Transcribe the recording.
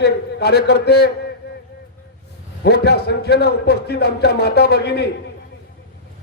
कार्यकर्ते, मोठ्या संख्येनं उपस्थित आमच्या माता भगिनी.